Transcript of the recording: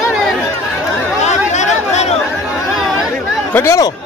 ¿Fue claro?